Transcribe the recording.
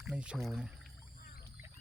ไม่โชว์นะ